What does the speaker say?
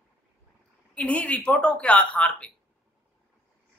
इन्हीं रिपोर्टों के आधार पे।